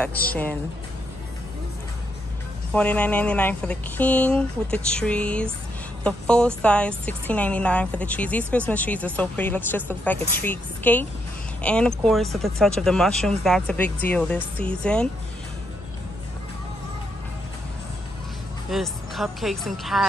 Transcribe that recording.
Section. $49.99 for the king with the trees. The full size, $16.99 for the trees. These Christmas trees are so pretty. Just looks like a treescape. And of course, with the touch of the mushrooms, that's a big deal this season. This cupcakes and cat.